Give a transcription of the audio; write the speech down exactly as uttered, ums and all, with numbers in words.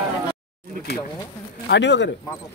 RDO గారు.